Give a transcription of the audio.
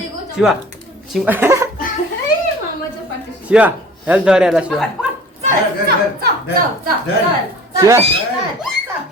शिवा, शिवा, शिवा, हेल धर याला शिवा. शिवा.